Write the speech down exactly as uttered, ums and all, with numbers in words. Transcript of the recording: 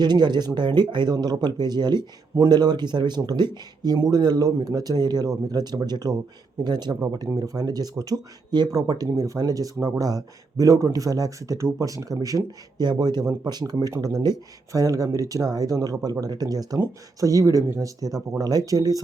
Visiting charges ఉంటాయండి. ఐదు వందల రూపాయలు పే చేయాలి. మూడు నెలల వరకు ఈ సర్వీస్ ఉంటుంది. ఈ మూడు నెలల్లో మీకు నచ్చిన ఏరియాలో, మీకు నచ్చిన బడ్జెట్లో, మీకు నచ్చిన ప్రాపర్టీని మీరు ఫైనల్ చేసుకోవచ్చు. ఏ ప్రాపర్టీని మీరు ఫైనల్ చేసుకున్నా కూడా below twenty five lakhs అయితే two percent commission, above అయితే one percent commission ఉంటుందండి. ఫైనల్గా మీరు ఇచ్చిన ఐదు వందల రూపాయలు కూడా రిటర్న్ చేస్తాము. సో ఈ వీడియో మీకు నచ్చితే తప్పకుండా లైక్ చేయండి.